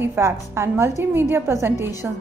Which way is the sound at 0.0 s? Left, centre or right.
Right.